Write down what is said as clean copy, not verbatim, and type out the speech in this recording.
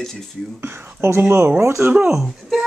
Few. Oh, some little roaches, bro.